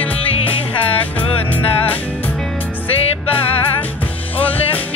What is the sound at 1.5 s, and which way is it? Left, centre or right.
Music, left.